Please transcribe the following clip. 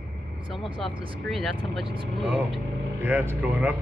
It's almost off the screen. That's how much it's moved. Oh, yeah, it's going up.